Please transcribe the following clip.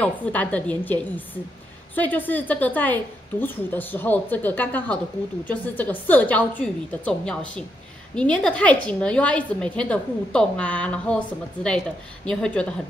有负担的连结意识。所以就是这个在独处的时候，这个刚刚好的孤独，就是这个社交距离的重要性。你黏得太紧了，又要一直每天的互动啊，然后什么之类的，你会觉得很。